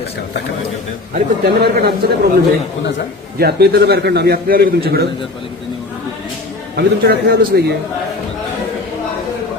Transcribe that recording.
अरे, पण त्यांना बाहेर काढणं आमचा काय प्रॉब्लेम आहे? कोणाचा? जे आत्मीयतेला बाहेर काढणं, आम्ही आत्मीय आलो का तुमच्याकडं? आम्ही तुमच्याकडे आत्मीय आलोच नाहीये.